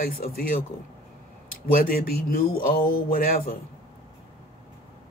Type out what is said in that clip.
A vehicle, whether it be new, old, whatever.